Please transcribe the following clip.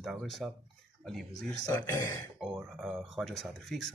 Dawar साहब, अली वज़ीर साहब और ख्वाजा साद रफ़ीक साहब।